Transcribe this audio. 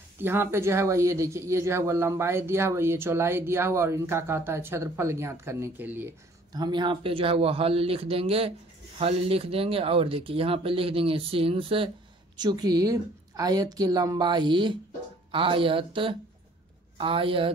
यहाँ पे जो है वह ये देखिए, ये जो है वह लंबाई दिया हुआ, ये चौड़ाई दिया हुआ और इनका कहता है क्षेत्रफल ज्ञात करने के लिए। तो हम यहाँ पे जो है वह हल लिख देंगे, हल लिख देंगे और देखिए यहाँ पे लिख देंगे सिंस चूंकि आयत की लंबाई, आयत।